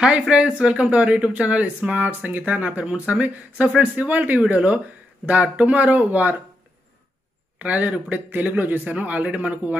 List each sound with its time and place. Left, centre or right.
0.3 s speech: centre
7.5 s speech: right